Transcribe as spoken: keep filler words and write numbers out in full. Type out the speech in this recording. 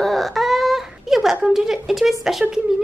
Uh, you're welcomed into, into a special community.